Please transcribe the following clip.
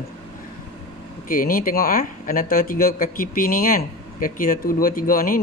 Okey, ni tengok ah, antara tiga kaki pin ni kan. Kaki 1, 2, 3 ni.